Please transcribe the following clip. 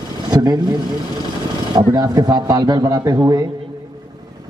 सुनील अविनाश के साथ तालमेल बनाते हुए।